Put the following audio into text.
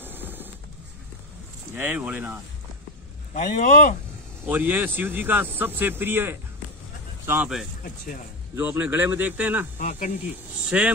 जय भोलेनाथ। भाई हो। और ये शिव जी का सबसे प्रिय सांप है। अच्छा। जो अपने गले में देखते हैं ना, हाँ, कंठी। सेम।